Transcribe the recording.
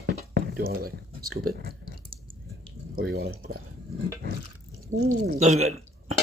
Do you want to like scoop it? Or you want to grab it? Ooh. That's good.